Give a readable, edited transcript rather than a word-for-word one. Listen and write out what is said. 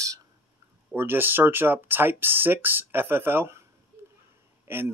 Or just search up Type 6 FFL, and